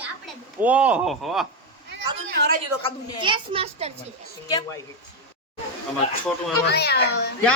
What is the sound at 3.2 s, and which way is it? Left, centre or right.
Speech, centre.